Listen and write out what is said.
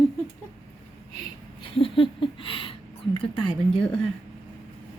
ขนกระต่ายมันเยอะค่ะ